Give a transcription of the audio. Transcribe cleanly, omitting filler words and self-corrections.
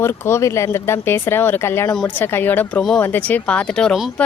ஒரு கோவிலில் இருந்துட்டு தான் பேசுகிறேன். ஒரு கல்யாணம் முடிச்ச கையோட ப்ரோமோ வந்துச்சு, பார்த்துட்டு ரொம்ப.